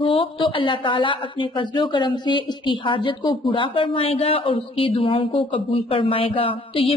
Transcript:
हो तो अल्लाह ताला अपने फज़ल करम से उसकी हाजत को पूरा फरमाएगा और उसकी दुआओं को कबूल फरमाएगा। तो ये।